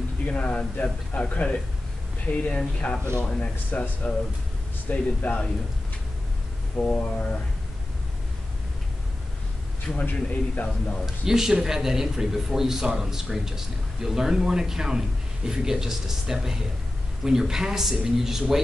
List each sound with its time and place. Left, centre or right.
0.2 s speech: left
2.3 s speech: left
4.8 s a man's voice: left
6.8 s speech: left
9.9 s a man's voice: left
11.2 s speech: centre